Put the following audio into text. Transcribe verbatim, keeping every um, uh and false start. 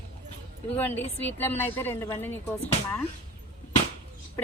ఇదిగోండి, sweet lemon అయితే రెండు బండి నీకు కోసుకున్నా. ఇప్పుడు.